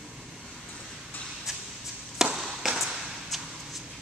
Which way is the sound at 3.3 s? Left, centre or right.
Centre.